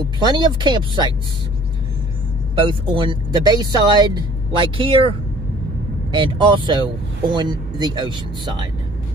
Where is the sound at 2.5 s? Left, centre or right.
Right.